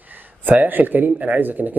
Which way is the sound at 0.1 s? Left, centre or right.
Right.